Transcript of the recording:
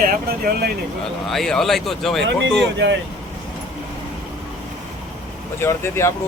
આપણાથી હલાય નહીં. હા, એ હલાય તો જ જવાય, ખોટું. જાય. પછી અડધેથી આપણું.